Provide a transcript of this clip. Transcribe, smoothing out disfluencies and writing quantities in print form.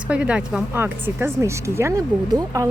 Розповідати вам акції та знижки я не буду, але